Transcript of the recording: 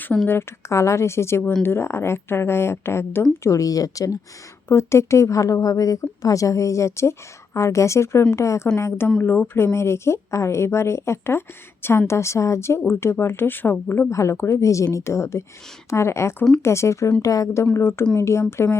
সুন্দর একটা কালার এসেছে বন্ধুরা, আর একটার গায়ে একটা একদম জড়িয়ে যাচ্ছে না। প্রত্যেকটাই ভালোভাবে দেখুন ভাজা হয়ে যাচ্ছে। আর গ্যাসের ফ্লেমটা এখন একদম লো ফ্লেমে রেখে আর এবারে একটা ছান্তার সাহায্যে উল্টে পাল্টে সবগুলো ভালো করে ভেজে নিতে হবে। আর এখন গ্যাসের ফ্লেমটা একদম low to medium ফ্লেমে।